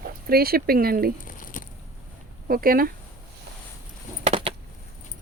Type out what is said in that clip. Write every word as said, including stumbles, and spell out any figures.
Free shipping అండి, ఓకేనా?